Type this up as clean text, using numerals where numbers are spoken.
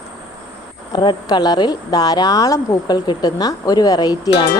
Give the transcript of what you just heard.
Red കളറിൽ ധാരാളം പൂക്കൾ കിട്ടുന്ന ഒരു വെറൈറ്റിയാണ്.